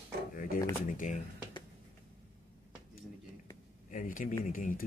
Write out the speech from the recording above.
Yeah, Gabriel's in the gang. He's in the gang. And you can't be in the gang. You're too